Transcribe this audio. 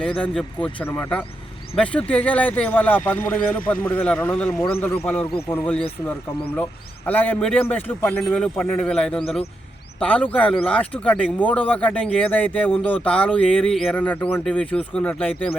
లేదని చెప్పుకోవచ్చు అనమాట. బెస్ట్ తేజాలు అయితే ఇవాళ 13,000, 13,200, 300 రూపాయల వరకు కొనుగోలు చేస్తున్నారు ఖమ్మంలో. అలాగే మీడియం బెస్ట్లు 12,000, 12,500. తాలూకాయలు లాస్ట్ కటింగ్, మూడవ కటింగ్ ఏదైతే ఉందో తాలు ఏరి ఏరనటువంటివి చూసుకున్నట్లయితే.